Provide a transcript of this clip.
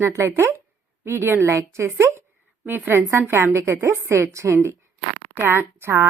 నట్లయితే వీడియోని లైక్ చేసి మీ ఫ్రెండ్స్ అండ్ ఫ్యామిలీకి అయితే షేర్ చేయండి. చాలా.